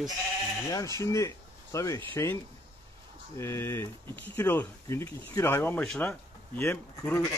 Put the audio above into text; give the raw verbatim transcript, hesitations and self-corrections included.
Yani şimdi tabii şeyin iki kilo günlük iki kilo hayvan başına yem kuru.